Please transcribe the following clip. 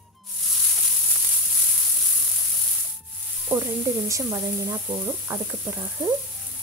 ஒரு 2 நிமிஷம் வதங்கினா போதும். அதுக்கு பிறகு